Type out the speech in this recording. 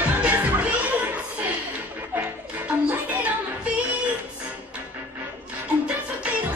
I'm lightning on my feet, and that's what they don't.